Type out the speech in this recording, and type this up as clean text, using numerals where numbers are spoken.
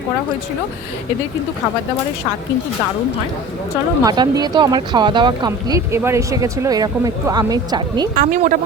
করা হয়েছিল। এদের কিন্তু খাবার দাবারের স্বাদ কিন্তু দারুণ হয়। চলো, মাটন দিয়ে তো আমার খাওয়া দাওয়া কমপ্লিট। এবার এসে গেছিলো এরকম একটু আমের চাটনি। আমি মোটামুটি।